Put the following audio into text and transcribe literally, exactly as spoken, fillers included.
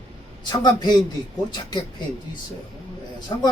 상관패인도 있고 작객패인도 있어요. 예, 상관.